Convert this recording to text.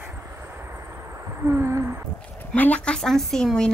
Malakas ang simoy.